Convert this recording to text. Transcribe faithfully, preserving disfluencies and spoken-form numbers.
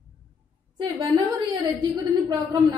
See, whenever you are executing the program.